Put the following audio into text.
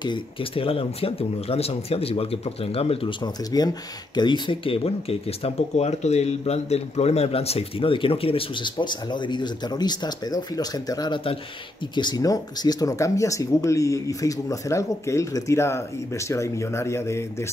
Que este gran anunciante, uno de los grandes anunciantes, igual que Procter & Gamble, tú los conoces bien, que dice que, bueno, que está un poco harto del problema del brand safety, ¿no? De que no quiere ver sus spots al lado de vídeos de terroristas, pedófilos, gente rara, tal, y que si esto no cambia, si Google y Facebook no hacen algo, que él retira inversión ahí millonaria de